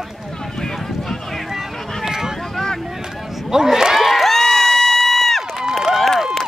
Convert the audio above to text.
Oh, yeah! Oh my God.